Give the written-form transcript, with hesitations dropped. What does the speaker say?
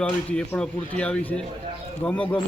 આવી હતી એ પણ અપૂરતી આવી છે. ગામો ગામ.